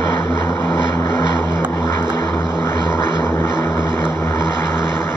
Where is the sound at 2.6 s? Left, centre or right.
Left.